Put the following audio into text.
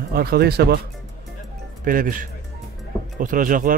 Arxada isə bax belə bir oturacaqlar.